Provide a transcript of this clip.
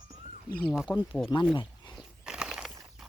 หัวก้นปลูกมันไว้